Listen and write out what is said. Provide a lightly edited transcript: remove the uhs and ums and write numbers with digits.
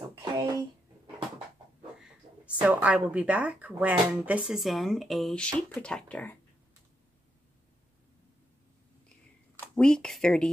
Okay. So I will be back when this is in a sheet protector. Week 30.